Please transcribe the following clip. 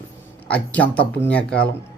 అత్యంత పుణ్యకాలం.